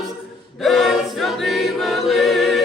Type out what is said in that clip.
День святий великий.